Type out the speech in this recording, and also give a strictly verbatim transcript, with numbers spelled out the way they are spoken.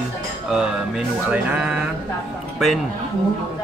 เอ่อเมนูอะไรนะ เป็น